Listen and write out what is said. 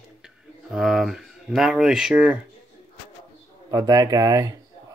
Not really sure about that guy.